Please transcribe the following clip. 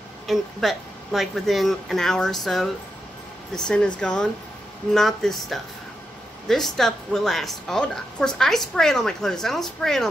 But like within an hour or so, the scent is gone. Not this stuff. This stuff will last all day. Of course, I spray it on my clothes. I don't spray it on